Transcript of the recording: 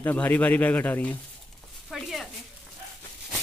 इतना भारी भारी बैग हटा रही हैं। फट गया।